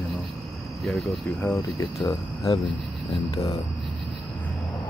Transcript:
You got to go through hell to get to heaven, and